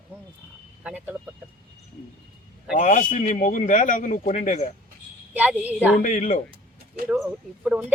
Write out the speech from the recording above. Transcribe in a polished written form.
కణకల పక్కన. ఆ ఆస్తి నీ మొగుందా లేకపోతే నువ్వు కొనిండేదా? యాది? నువ్వు ఉండే ఇల్లు. ఇప్పుడు ఉండే.